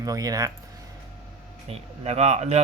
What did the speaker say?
ตรงนี้นะฮะ นี่แล้วก็เลือก